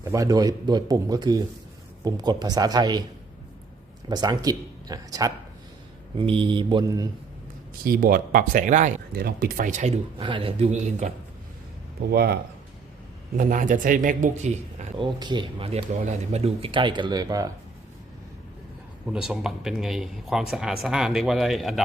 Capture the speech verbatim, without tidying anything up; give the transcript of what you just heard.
แต่ว่าโดยโดยปุ่มก็คือปุ่มกดภาษาไทย ภาษาอังกฤษอ่ะชัด มีบนคีย์บอร์ดปรับแสงได้ เดี๋ยวลองปิดไฟใช้ดูอ่าเดี๋ยวดูอย่างอื่นก่อน เพราะว่านานๆจะใช้ MacBook ทีอ่ะโอเค มาเรียบร้อยแล้ว เดี๋ยวมาดูใกล้ๆกันเลยว่า คุณสมบัติเป็นไง ความสะอาดสะอ้านเรียกว่าได้อันดับ